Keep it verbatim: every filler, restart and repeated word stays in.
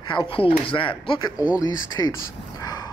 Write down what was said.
How cool is that? Look at all these tapes.